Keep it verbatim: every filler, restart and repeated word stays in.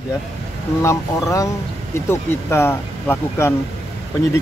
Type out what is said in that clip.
Ya, enam orang itu kita lakukan penyidikan.